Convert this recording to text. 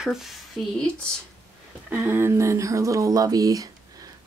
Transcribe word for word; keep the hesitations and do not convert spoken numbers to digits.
Her feet, and then her little lovey.